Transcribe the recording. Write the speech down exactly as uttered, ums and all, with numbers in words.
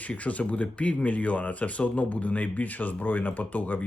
Якщо це буде півмільйона, це все одно буде найбільша збройна потуга в.